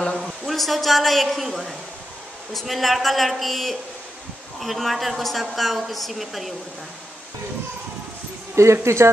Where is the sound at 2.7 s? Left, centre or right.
Centre.